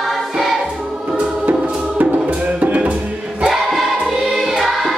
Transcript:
Jésus.